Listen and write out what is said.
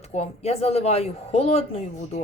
Я заливаю холодною водою.